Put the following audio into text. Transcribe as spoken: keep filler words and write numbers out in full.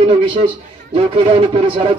विशेष जवखेडे आणि परिसरात.